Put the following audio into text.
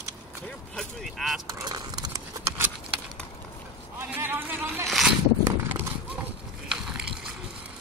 You're gonna punch me in the ass, bro. On net, on net, on net.